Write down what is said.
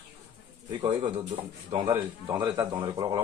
Iko, iko, dongdari, dongdari ta dongdari kolok kolok.